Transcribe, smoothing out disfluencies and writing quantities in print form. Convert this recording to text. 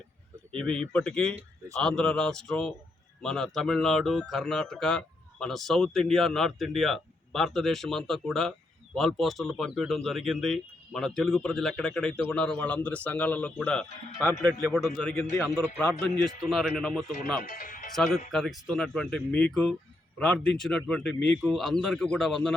ఇవి ఇప్పటికీ ఆంధ్ర రాష్ట్రం, మన తమిళనాడు, కర్ణాటక, మన south India, north India, భారతదేశం అంతా కూడా వాల్ పోస్టర్లు పంపించడం జరిగింది. మన తెలుగు ప్రజలు ఎక్కడెక్కడైతే ఉన్నారో వాళ్ళందరి సంఘాలలో కూడా పాంప్లెట్లు ఇవ్వడం జరిగింది. అందరూ ప్రార్థన చేస్తున్నారని నమ్ముతూ ఉన్నాం. సహకరిస్తున్నటువంటి మీకు, ప్రార్థించినటువంటి మీకు అందరికీ కూడా వందన.